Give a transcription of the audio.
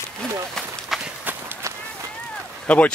You know. How about